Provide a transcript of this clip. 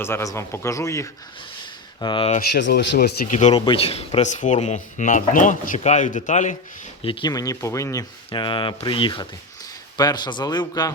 Зараз вам покажу їх. Ще залишилось тільки доробити прес-форму на дно. Чекаю деталі, які мені повинні приїхати. Перша заливка.